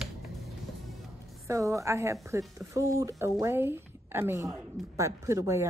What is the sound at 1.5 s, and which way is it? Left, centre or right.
Speech, centre.